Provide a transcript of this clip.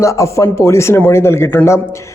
അഫാൻ പോലീസിന് മൊഴി നൽകിയിട്ടുണ്ട്.